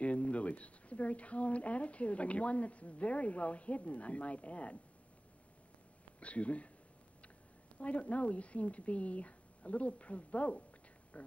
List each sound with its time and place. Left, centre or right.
0.0 s speech: left
6.1 s speech: left
7.8 s speech: left